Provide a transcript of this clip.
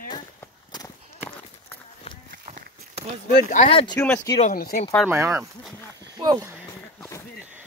Dude, I had two mosquitoes on the same part of my arm. Whoa.